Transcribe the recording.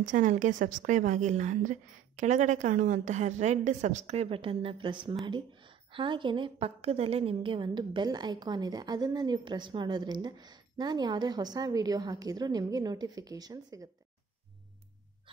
ಚಾನಲ್ಗೆ ಸಬ್ಸ್ಕ್ರೈಬ್ ಆಗಿಲ್ಲ ಅಂದರೆ ಕೆಳಗಡೆ ಕಾಣುವಂತಹ ರೆಡ್ ಸಬ್ಸ್ಕ್ರೈಬ್ ಬಟನ್ನ ಪ್ರೆಸ್ ಮಾಡಿ. ಹಾಗೆಯೇ ಪಕ್ಕದಲ್ಲೇ ನಿಮಗೆ ಒಂದು ಬೆಲ್ ಐಕಾನ್ ಇದೆ, ಅದನ್ನು ನೀವು ಪ್ರೆಸ್ ಮಾಡೋದ್ರಿಂದ ನಾನು ಯಾವುದೇ ಹೊಸ ವಿಡಿಯೋ ಹಾಕಿದರೂ ನಿಮಗೆ ನೋಟಿಫಿಕೇಷನ್ ಸಿಗುತ್ತೆ.